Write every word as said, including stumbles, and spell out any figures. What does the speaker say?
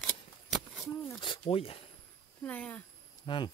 โอ้ย อะไรอ่ะ นั่น